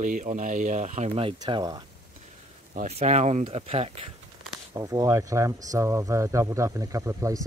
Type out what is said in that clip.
On a homemade tower. I found a pack of wire clamps, so I've doubled up in a couple of places.